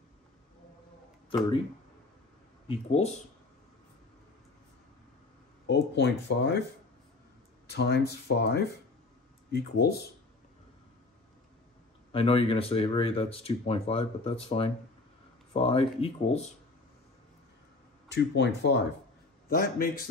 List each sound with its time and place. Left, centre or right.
2.7 s speech: left
5.7 s speech: left
7.6 s speech: left
12.1 s speech: left
18.0 s speech: left